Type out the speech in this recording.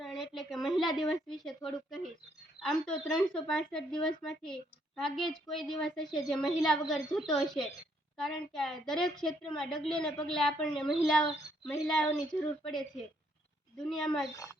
એટલે કે મહિલા દિવસ વિશે થોડુંક કહીશ. આમ તો 365 દિવસમાંથી ભાગ્યે જ કોઈ દિવસ હશે જે મહિલા વગર જતો હશે, કારણ કે દરેક ક્ષેત્રમાં ડગલે ને પગલે આપણને મહિલાઓની જરૂર પડે છે. દુનિયામાં.